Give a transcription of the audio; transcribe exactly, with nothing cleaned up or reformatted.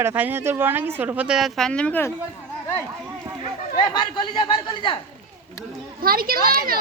Final তোর বড় নাকি ছোট পথে ফাইনাল করে।